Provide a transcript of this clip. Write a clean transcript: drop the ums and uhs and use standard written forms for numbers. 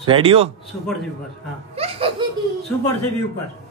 Ready हो? Super से ऊपर, हाँ सुपर से भी ऊपर।